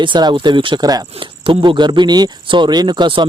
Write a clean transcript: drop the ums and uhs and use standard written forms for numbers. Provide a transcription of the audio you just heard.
ಬೇಸರ ಆಗುತ್ತೆ ವೀಕ್ಷಕರೇ. ತುಂಬು ಗರ್ಭಿಣಿ. ಸೊ ರೇಣುಕಾ ಸ್ವಾಮಿ.